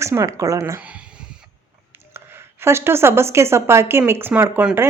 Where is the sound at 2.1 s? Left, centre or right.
Right.